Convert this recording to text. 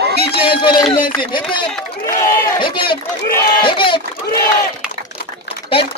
DJ hands for the England team. Hip hip. Hip hip. Hip hip.